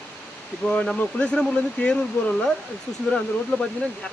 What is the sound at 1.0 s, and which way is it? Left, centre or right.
Speech, left.